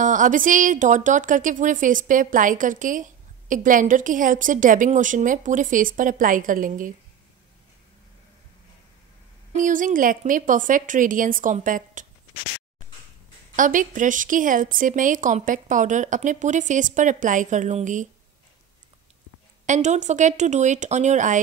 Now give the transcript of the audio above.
अब इसे dot dot करके पूरे फेस पे अप्लाई करके एक ब्लेंडर की हेल्प से डैबिंग मोशन में पूरे फेस पर अप्लाई कर लेंगे। I am using Lakme perfect radiance compact. अब एक ब्रश की हेल्प से मैं ये कॉम्पैक्ट पाउडर अपने पूरे फेस पर अप्लाई कर लूँगी। And don't forget to do it on your eye.